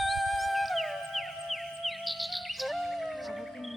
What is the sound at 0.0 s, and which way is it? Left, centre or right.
Music, centre.